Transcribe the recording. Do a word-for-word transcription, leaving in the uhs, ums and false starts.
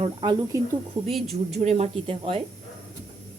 আলু কিন্তু খুবই ঝুরঝুরে মাটিতে হয়।